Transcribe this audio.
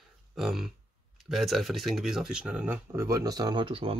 Wäre jetzt einfach nicht drin gewesen auf die Schnelle, ne? Aber wir wollten das dann heute schon mal